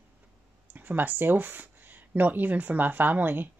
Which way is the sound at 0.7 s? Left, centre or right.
Right.